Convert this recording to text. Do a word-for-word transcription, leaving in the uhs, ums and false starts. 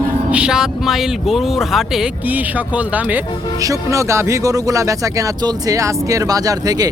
সাত মাইল গরুর হাটে কি সকল দামে শুকনো গাভী গরুগুলা বেচা কেনা চলছে আজকের বাজার থেকে।